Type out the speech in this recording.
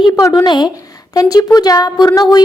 पडू नये. त्यांची पूजा पूर्ण होई.